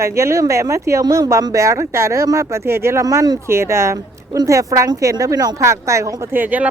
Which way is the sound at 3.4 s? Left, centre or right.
Right.